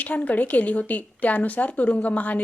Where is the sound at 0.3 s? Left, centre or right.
Left.